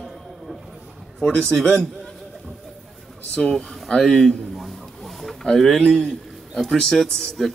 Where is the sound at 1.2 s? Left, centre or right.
Centre.